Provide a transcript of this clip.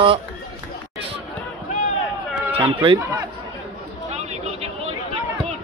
Tamplin.